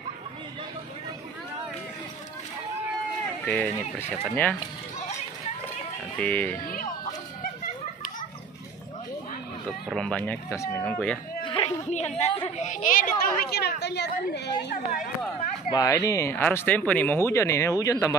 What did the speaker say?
Oke, ini persiapannya. Nanti untuk perlombaannya kita masih menunggu ya. Wah, ini harus tempo nih, mau hujan nih, ini hujan tambah.